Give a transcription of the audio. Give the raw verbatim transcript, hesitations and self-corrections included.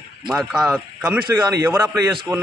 మా కమ్యూనిస్టులు కానీ ఎవరు అప్లై చేసుకున్నా.